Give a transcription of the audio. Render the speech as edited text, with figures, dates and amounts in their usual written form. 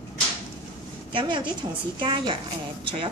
咁有啲同事加藥，除咗。